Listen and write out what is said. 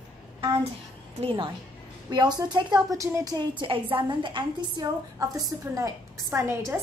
And glenoid. We also take the opportunity to examine the entheseal of the supraspinatus.